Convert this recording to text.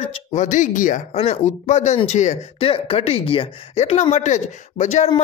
વધી ગયા અને ઉત્પાદન છે તે ઘટી ગયા. એટલા માટે જ બજારમાં.